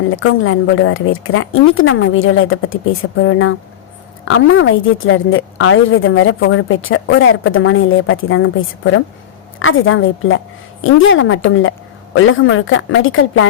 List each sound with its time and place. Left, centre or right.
0.1 s a woman's voice: left